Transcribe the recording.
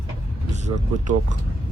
За квиток.